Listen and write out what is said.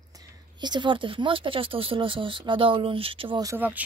Este foarte frumos, pe aceasta o să las la 2 luni și ceva o să fac.